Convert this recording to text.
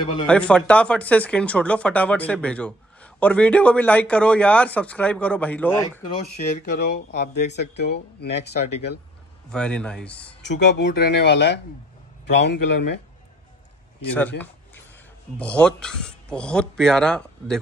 भाई फटाफट से स्क्रीनशॉट लो, फटाफट से भेजो और वीडियो को भी लाइक करो यार, सब्सक्राइब करो भाई लोग, लाइक करो, शेयर करो। आप देख सकते हो next article very nice, चुका बूट रहने वाला है ब्राउन कलर में। ये सर बहुत बहुत प्यारा। देखो।